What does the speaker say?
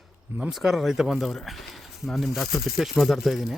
ನಮಸ್ಕಾರ ರೈತ ಬಾಂಧವರೇ, ನಾನು ನಿಮ್ಮ ಡಾಕ್ಟರ್ ತಿಪ್ಪೇಶ್ ಮಾತಾಡ್ತಾ ಇದ್ದೀನಿ.